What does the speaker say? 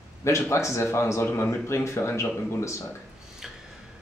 Welche Praxiserfahrung sollte man mitbringen für einen Job im Bundestag?